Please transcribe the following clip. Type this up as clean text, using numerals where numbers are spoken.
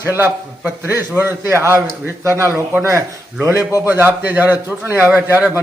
છેલ્લા 30 વર્ષથી આ વિસ્તારના લોકોને લોલીપોપ જ આપતી, જ્યારે ચૂંટણી આવે ત્યારે.